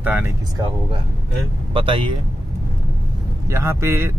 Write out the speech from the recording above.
पता नहीं किसका होगा, बताइए। यहाँ पे।